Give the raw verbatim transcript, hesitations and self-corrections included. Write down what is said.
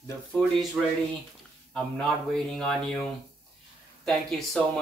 The food is ready. I'm not waiting on you. Thank you so much.